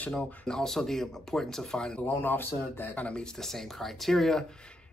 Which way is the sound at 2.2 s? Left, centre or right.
Left.